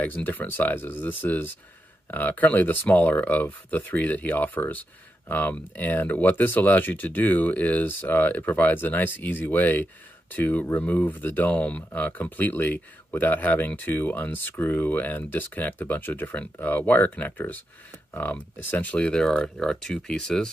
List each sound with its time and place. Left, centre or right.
0.0 s speech: left